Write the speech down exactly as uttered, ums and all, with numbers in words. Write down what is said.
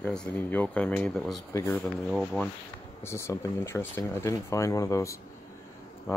Guys, the new yoke I made that was bigger than the old one. This is something interesting. I didn't find one of those.